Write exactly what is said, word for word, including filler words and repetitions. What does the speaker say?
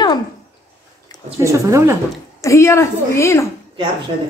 نشوف هنا ولا هنا؟ هي راه زوينة. كيعرفش هذاك.